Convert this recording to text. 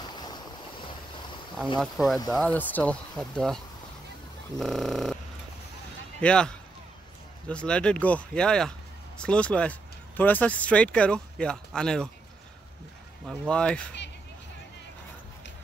I'm not pro at the other still at the, yeah, just let it go. Yeah. Slow, slow. थोड़ा सा straight करो. Yeah, आने दो. My wife.